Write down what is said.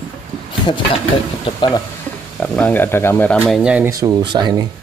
Ke depan lah, karena nggak ada kameramennya ini susah ini.